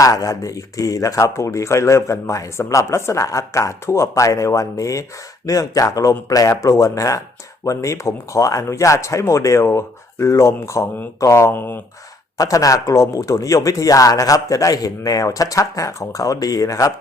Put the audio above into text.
กันอีกทีนะครับพรุ่งนี้ค่อยเริ่มกันใหม่สำหรับลักษณะอากาศทั่วไปในวันนี้ เนื่องจากลมแปรปรวนนะฮะวันนี้ผมขออนุญาตใช้โมเดล ลมของกอง พัฒนากรมอุตุนิยมวิทยานะครับ จะได้เห็นแนวชัดๆนะของเขาดีนะครับ